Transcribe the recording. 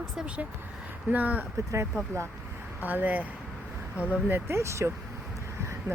Вже на Петра і Павла. Але головне те, що на